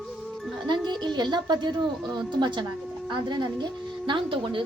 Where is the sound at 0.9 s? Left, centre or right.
Right.